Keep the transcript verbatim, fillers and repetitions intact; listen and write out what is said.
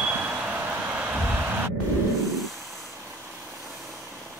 (no speech)